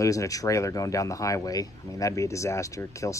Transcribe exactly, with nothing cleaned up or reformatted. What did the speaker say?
Losing a trailer going down the highway. I mean, that'd be a disaster. Kill